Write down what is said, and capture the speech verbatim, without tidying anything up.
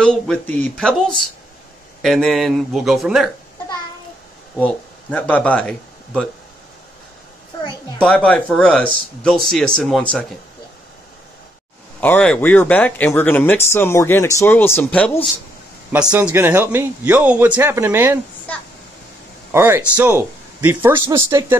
With the pebbles, and then we'll go from there. Bye-bye. Well, not bye-bye, but for right now. Bye-bye for us. They'll see us in one second. Yeah. All right, we are back, and we're gonna mix some organic soil with some pebbles. My son's gonna help me. Yo, what's happening, man? Sup? All right, so the first mistake that